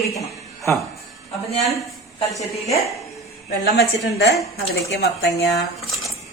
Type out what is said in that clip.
വേവിക്കണം. അപ്പൊ ഞാൻ കൽച്ചട്ടിയില് വെള്ളം വെച്ചിട്ടുണ്ട്. അതിലേക്ക് മത്തങ്ങ,